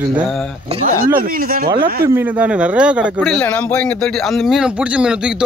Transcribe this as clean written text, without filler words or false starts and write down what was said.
வளர்ப்பு மீன் தானே நிறைய கிடக்கு. அப்படி இல்லை, நான் போய் இங்கே தேடி அந்த மீனை பிடிச்ச மீனை தூக்கி.